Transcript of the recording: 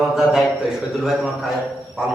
যা দায়িত্ব শহীদুল ভাই তোমার পালন।